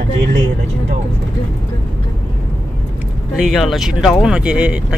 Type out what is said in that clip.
Chỉ lì là chín đâu. Lý do là chín đâu nó chỉ.